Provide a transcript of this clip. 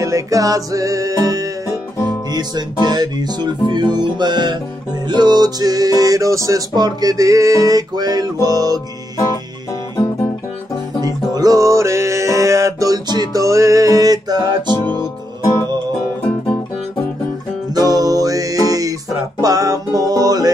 Le case, i sentieri sul fiume, le luci rosse sporche di quei luoghi, il dolore addolcito e taciuto. Noi strappammo le